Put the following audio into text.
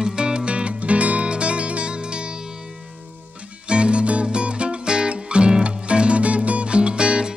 (no speech)